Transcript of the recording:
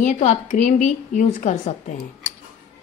है तो आप क्रीम भी यूज़ कर सकते हैं।